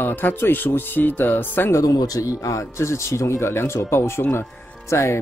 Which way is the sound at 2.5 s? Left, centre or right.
Left.